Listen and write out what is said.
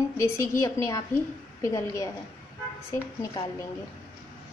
देसी घी अपने आप ही पिघल गया है, इसे निकाल लेंगे।